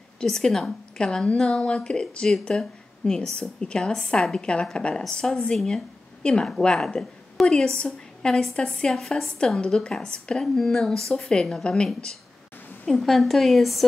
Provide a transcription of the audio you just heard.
Diz que não, que ela não acredita nisso e que ela sabe que ela acabará sozinha e magoada. Por isso, ela está se afastando do Cássio para não sofrer novamente. Enquanto isso,